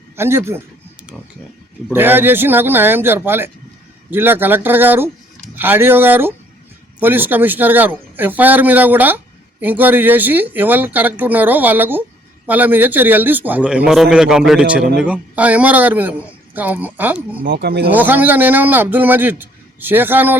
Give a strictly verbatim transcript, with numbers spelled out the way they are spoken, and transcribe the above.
అని చెప్పిండ్రు. ఓకే, ఇప్పుడు దయచేసి నాకు న్యాయం జరపాలి. జిల్లా కలెక్టర్ గారు, ఆర్డీఓ గారు, పోలీస్ కమిషనర్ గారు ఎఫ్ఐఆర్ మీద కూడా ఎంక్వైరీ చేసి ఎవరు కరెక్ట్ ఉన్నారో వాళ్ళకు వాళ్ళ మీద చర్యలు తీసుకోవాలి. ఇప్పుడు ఎంఆర్ఓ మీద కంప్లైంట్ ఇచ్చారా మీకు? ఆ ఎంఆర్ఓ గారి మీద ఆ, మోకా మీద. మోకా మీద నేనే ఉన్నా, అబ్దుల్ మజీద్ షేఖాన్.